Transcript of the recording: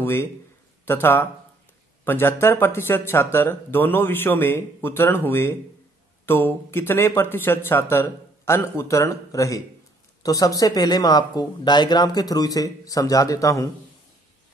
हुए तथा 75% छात्र दोनों विषयों में उत्तीर्ण हुए, तो कितने प्रतिशत छात्र अनुत्तीर्ण रहे। तो सबसे पहले मैं आपको डायग्राम के थ्रू इसे समझा देता हूं।